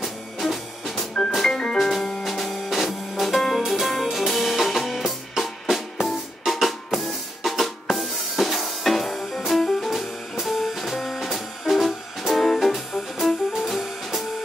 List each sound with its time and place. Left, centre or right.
0.0 s music: centre
1.5 s music: left
1.8 s music: centre
5.4 s drum: centre
7.9 s music: centre